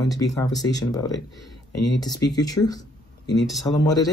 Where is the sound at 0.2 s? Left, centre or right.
Centre.